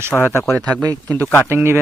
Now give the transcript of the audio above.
সহায়তা করে থাকবে। কিন্তু কাটিং নেবেন।